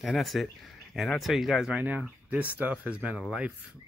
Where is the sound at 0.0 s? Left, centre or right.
Centre.